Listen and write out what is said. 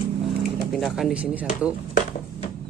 Kita pindahkan di sini satu.